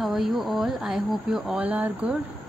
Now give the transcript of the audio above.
How are you all? I hope you all are good.